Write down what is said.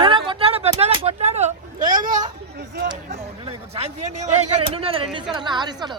కొట్టాడు పెద్ద కొట్టాడు. లేదు. ఇంకా రెండు ఉన్నాయి, రెండు ఇస్తాడు అన్న, ఆరు ఇస్తాడు.